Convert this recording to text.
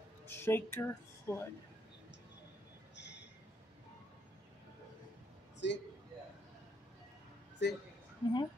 Shaker hood. See? See? Mm-hmm.